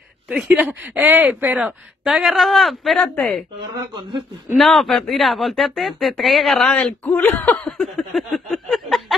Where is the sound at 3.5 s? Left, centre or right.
Centre.